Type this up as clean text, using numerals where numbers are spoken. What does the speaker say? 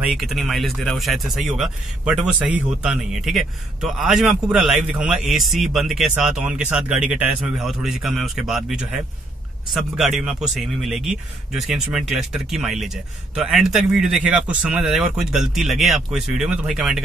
भाई कितनी माइलेज दे रहा है वो शायद से सही होगा, बट वो सही होता नहीं है, ठीक है। तो आज मैं आपको पूरा लाइव दिखाऊंगा, एसी बंद के साथ, ऑन के साथ, गाड़ी के टायर्स में भी हवा थोड़ी सी कम है, उसके बाद भी जो है सब गाड़ियों में आपको सेम ही मिलेगी जो इसके इंस्ट्रूमेंट क्लस्टर की माइलेज है। तो एंड तक वीडियो देखेगा, आपको समझ आ जाएगा, और कुछ गलती लगे आपको इस वीडियो में तो भाई कमेंट।